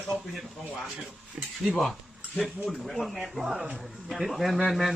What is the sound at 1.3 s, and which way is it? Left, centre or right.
Speech, right.